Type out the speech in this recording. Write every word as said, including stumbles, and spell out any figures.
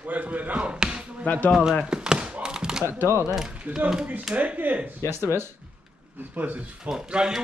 Where's the way down? That door there. What? That door there. There's no fucking staircase. Yes, there is. This place is fucked. Right, you.